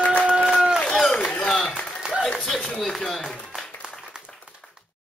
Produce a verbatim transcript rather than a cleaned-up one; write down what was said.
You are exceptionally kind.